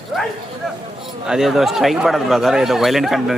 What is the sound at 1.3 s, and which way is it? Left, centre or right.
Speech, centre.